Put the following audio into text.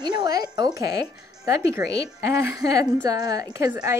You know what? Okay, that'd be great. And because I